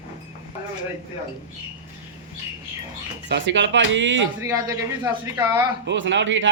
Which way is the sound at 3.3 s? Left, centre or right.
Right.